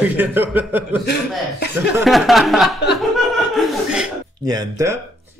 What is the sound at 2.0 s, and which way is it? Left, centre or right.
Speech, centre.